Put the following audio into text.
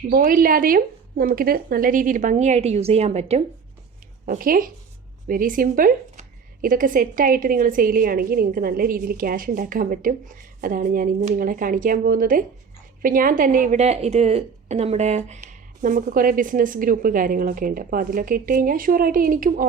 ബോ ഇല്ലാതെയും നമുക്കിത് നല്ല രീതിയിൽ ഭംഗിയായിട്ട് യൂസ് ചെയ്യാൻ പറ്റും. Okay, very simple. ഇതൊക്കെ സെറ്റായിട്ട് നിങ്ങൾ സെയിൽ ചെയ്യുകയാണെങ്കിൽ നിങ്ങൾക്ക് നല്ല രീതിയിൽ ക്യാഷ് ഉണ്ടാക്കാൻ പറ്റും. അതാണ് ഞാൻ ഇന്ന് നിങ്ങളെ കാണിക്കാൻ പോകുന്നത്. ഇപ്പം ഞാൻ തന്നെ ഇവിടെ ഇത് നമുക്ക് കുറേ ബിസിനസ് ഗ്രൂപ്പ് കാര്യങ്ങളൊക്കെ ഉണ്ട്. അപ്പോൾ അതിലൊക്കെ ഇട്ട് കഴിഞ്ഞാൽ ഷുവറായിട്ട് എനിക്കും.